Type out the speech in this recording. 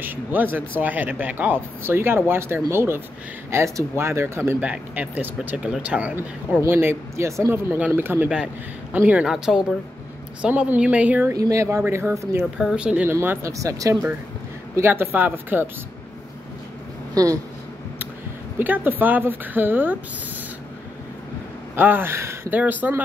She wasn't, so I had to back off. So you got to watch their motive as to why they're coming back at this particular time, or when they, yeah, some of them are going to be coming back. I'm here in October. Some of them you may hear, you may have already heard from your person in the month of September. We got the Five of Cups. We got the Five of Cups. There are some